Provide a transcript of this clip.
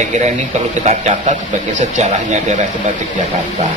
Saya kira ini perlu kita catat sebagai sejarahnya Daerah Istimewa Yogyakarta.